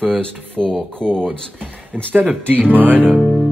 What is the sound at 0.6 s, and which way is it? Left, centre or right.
Speech, left.